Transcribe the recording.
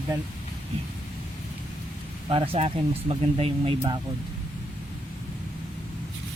Para sa akin, mas maganda yung may bakod.